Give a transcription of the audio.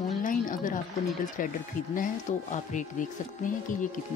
Online अगर आपको needle threader खरीदना है तो आप रेट देख सकते हैं कि ये कितने।